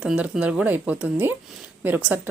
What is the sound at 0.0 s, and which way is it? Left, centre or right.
A woman's voice, centre.